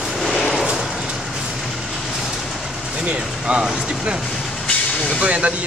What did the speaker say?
Ini ya? Ah, ini stiffener. Contoh yang tadi.